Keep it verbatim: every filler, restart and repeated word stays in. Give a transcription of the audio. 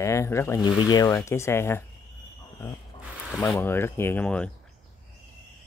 Rất là nhiều video chế xe ha. Đó. Cảm ơn mọi người rất nhiều nha mọi người.